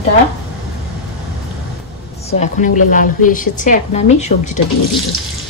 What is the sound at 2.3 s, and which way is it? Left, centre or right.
A woman's voice, centre.